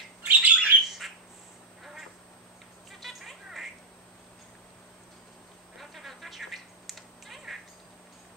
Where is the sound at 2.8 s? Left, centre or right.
Centre.